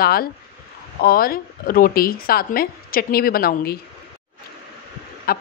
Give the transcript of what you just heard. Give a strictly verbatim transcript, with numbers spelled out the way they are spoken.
दाल और रोटी, साथ में चटनी भी बनाऊंगी। अब।